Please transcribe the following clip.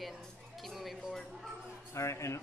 And keep moving forward. All right, and